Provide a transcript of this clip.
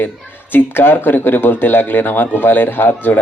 চিৎকার করে করে বলতে লাগলেন, আমার গোপালের হাত জোড়া।